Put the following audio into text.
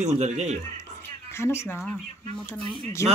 हुन्छ अरे क्या यो? खानुहोस् न, म त।